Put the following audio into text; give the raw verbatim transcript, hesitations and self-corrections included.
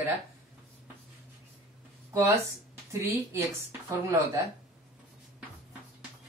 करा, cos three x formula होता.